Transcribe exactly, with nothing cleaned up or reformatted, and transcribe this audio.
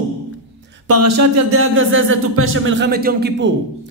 פרשת ילדי הגזזת ופשע מלחמת יום כיפור.